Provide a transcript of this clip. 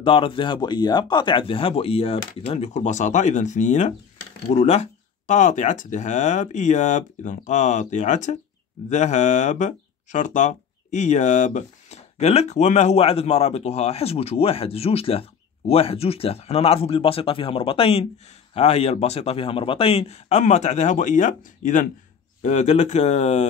دارة ذهاب وإياب؟ قاطعة ذهاب وإياب. إذا بكل بساطة، إذا 2 نقولوا له قاطعة ذهاب إياب. إذا قاطعة ذهاب شرطة إياب. قال لك وما هو عدد مرابطها؟ حسبوا 1 2 3، 1 2 3. حنا نعرفوا بلي البسيطة فيها مربطين، ها هي البسيطة فيها مربطين. أما تاع ذهاب وإياب إذا قال لك.